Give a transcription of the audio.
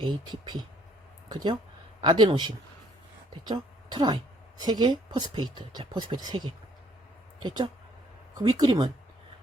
ATP. 그죠? 아데노신. 됐죠? Tri. 3개, phosphate. 자, phosphate 3개. 됐죠? 그 윗그림은?